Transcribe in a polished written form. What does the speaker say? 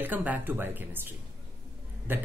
Welcome back to biochemistry. The